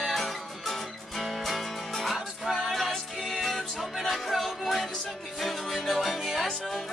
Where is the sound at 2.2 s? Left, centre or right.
Centre.